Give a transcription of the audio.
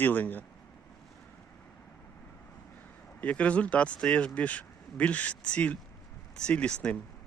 Ділення. Як результат, стаєш більш цілісним.